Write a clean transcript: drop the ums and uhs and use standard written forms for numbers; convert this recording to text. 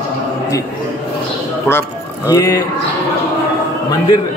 जी, थोड़ा ये मंदिर।